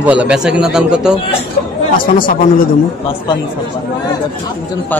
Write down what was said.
বলা বেচা কেনার দাম কত? 55 56 হলে দেবো। 55 56। দর্শক শুনছেন।